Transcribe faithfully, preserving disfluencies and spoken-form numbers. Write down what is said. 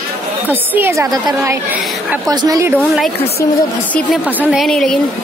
खस्सी है ज़्यादातर। I I personally don't like खस्सी, मुझे खस्सी इतने पसंद है नहीं, लेकिन।